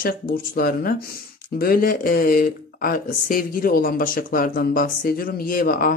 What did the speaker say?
Başak burçlarını böyle sevgili olan başaklardan bahsediyorum. Y ve A.